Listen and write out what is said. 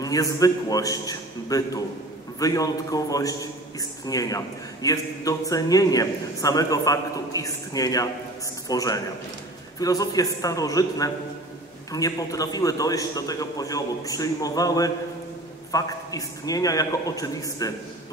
Niezwykłość bytu, wyjątkowość istnienia. Jest docenienie samego faktu istnienia stworzenia. Filozofie starożytne nie potrafiły dojść do tego poziomu. Przyjmowały fakt istnienia jako oczywisty.